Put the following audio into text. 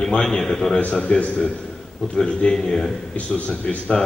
Понимание, которое соответствует утверждению Иисуса Христа.